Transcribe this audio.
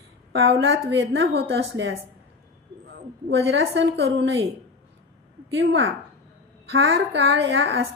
पावलात वेदना होत असल्यास वज्रासन करू नये किंवा फार काळ या.